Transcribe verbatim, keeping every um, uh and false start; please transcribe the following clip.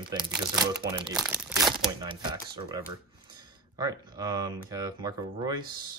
Thing because they're both one in eight, eight point nine packs or whatever. All right, um, we have Marco Reus.